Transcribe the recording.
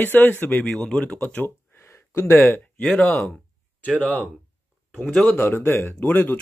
아이스 아이스 베이비 이건 노래 똑같죠? 근데 얘랑 쟤랑 동작은 다른데 노래도.